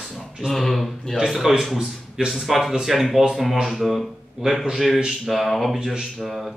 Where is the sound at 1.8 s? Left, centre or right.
Right.